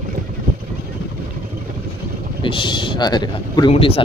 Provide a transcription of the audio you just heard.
ইস, হায় রে হায়, কুড়িমুটি।